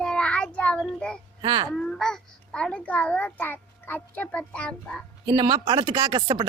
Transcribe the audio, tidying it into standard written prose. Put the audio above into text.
ராஜா வந்து ரொம்ப பணக்காக கஷ்டப்பட்டாங்க. என்னம்மா, பணத்துக்காக கஷ்டப்பட்டாங்க?